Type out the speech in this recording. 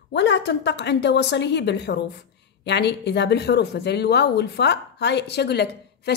ولا تنطق عند وصله بالحروف. يعني إذا بالحروف مثل الواو والفاء، هاي شو أقول لك؟